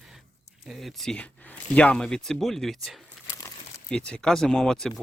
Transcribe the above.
Ці ями від цибулі, дивіться. Дивіться, яка зимова цибуля.